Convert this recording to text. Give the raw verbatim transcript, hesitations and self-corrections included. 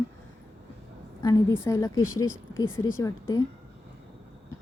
आणि दिसायला केशरी केसरीच वाटते.